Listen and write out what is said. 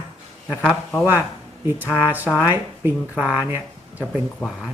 นะครับ เพราะว่าอิทาซ้ายปิงคลาเนี่ยจะเป็นขวา